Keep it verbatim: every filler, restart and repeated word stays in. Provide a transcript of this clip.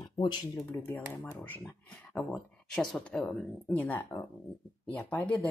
Очень люблю белое мороженое. Вот. Сейчас вот, э, Нина, э, я пообедаю.